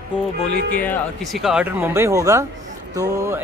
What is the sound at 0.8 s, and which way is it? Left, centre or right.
Speech, centre.